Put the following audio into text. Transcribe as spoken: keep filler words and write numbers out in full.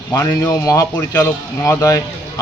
মাননীয় মহাপরিচালক মহোদয়।